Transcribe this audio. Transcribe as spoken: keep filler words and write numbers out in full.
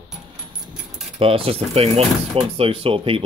But that's just the thing, once, once those sort of people